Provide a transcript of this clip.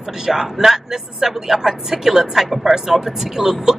For the job, not necessarily a particular type of person or a particular look.